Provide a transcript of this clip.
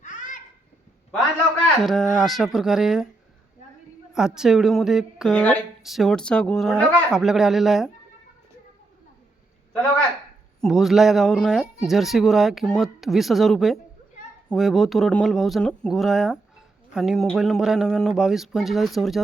बांध लवकर. तर अशा प्रकारे आजच्या व्हिडिओमध्ये एक शेवटचा गोरा आपल्याकडे आलेला आहे. चल लवकर. भोजला या गावावरून आहे. जर्सी गोरा आहे. किंमत 20,000 रुपये. वैभव तोरडमल भाऊचा गोरा आहे आणि मोबाईल नंबर आहे 99224544.